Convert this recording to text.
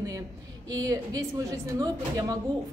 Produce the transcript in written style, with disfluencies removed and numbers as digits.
И весь мой жизненный опыт я могу